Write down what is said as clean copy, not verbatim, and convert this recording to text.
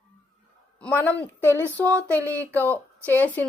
మనం తెలుసో తెలియకో చేసిన.